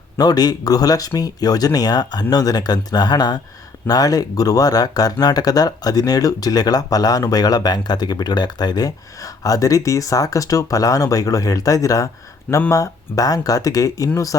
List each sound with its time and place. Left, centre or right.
0.2 s speech: left